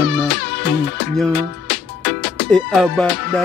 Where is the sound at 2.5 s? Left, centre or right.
Centre.